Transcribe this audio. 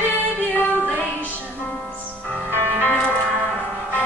Tribulations, you know I've